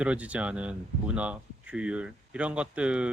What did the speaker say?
만들어지지 않은 문화, 규율 이런 것들.